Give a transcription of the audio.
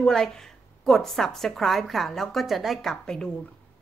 อะไร กด subscribe ค่ะ แล้วก็จะได้กลับไปดู